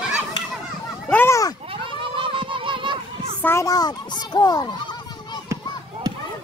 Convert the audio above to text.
Gana. Side out. Score.